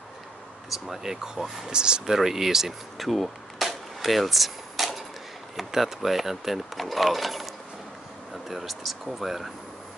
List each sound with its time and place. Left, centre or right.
0.7 s speech: centre
1.7 s speech: right
2.1 s speech: centre